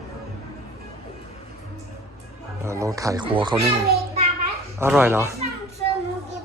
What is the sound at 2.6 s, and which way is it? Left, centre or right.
Speech, centre.